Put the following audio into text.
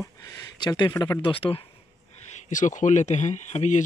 चलते हैं फटाफट दोस्तों, इसको खोल लेते हैं। अभी ये।